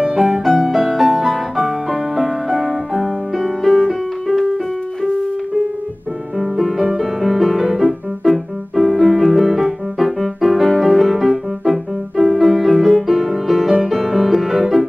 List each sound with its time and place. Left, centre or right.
0.0 s music: centre
6.3 s music: centre